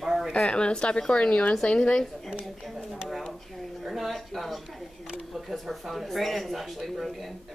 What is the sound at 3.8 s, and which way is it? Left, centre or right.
Speech, centre.